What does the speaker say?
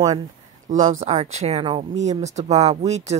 Loves our channel. Me and Mr. Bob, we just